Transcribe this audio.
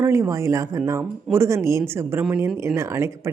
காணொளி வாயிலாக நாம் முருகன் ஏன் சுப்பிரமணியன் என அழைக்கப்ப.